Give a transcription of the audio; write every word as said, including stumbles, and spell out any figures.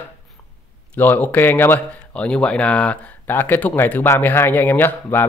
Rồi ok anh em ơi. Ờ, như vậy là đã kết thúc ngày thứ ba mươi hai nha anh em nhé. Và.